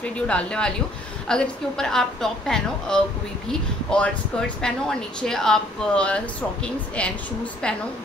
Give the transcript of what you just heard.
Video डालने वाली हूँ। अगर इसके ऊपर आप टॉप पहनो कोई भी और स्कर्ट्स पहनो और नीचे आप stockings and shoes पहनो।